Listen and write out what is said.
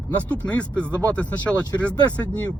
Наступний іспит здавати спочатку через 10 днів.